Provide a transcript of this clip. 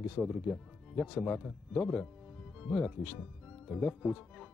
Содруги. Як се мате? Добре? Ну и отлично. Тогда в путь.